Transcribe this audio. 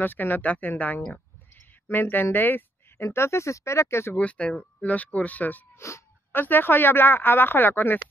Los que no te hacen daño. ¿Me entendéis? Entonces espero que os gusten los cursos. Os dejo ahí abajo la